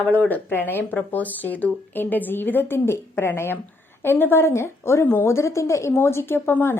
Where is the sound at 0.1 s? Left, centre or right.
Left.